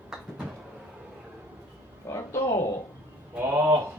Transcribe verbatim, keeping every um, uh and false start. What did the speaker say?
짧다. 와.